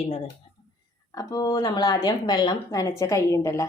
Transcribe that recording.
അപ്പോൾ നമ്മൾ ആദ്യം വെള്ളം നനച്ച കൈ ഉണ്ടല്ലോ.